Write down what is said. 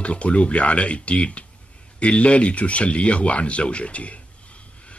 القلوب لعلاء الدين إلا لتسليه عن زوجته.